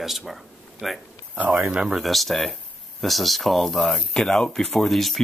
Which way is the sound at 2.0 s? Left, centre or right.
Centre.